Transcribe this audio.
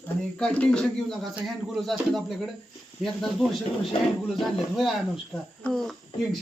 आणि काय टेन्शन घेऊ नका. आता हँड ग्लोव्ज असतात आपल्याकडे, एकदा 200 200 हँड ग्लोव्ज आणलेत होय अनुष्का? हो. टेन्शन.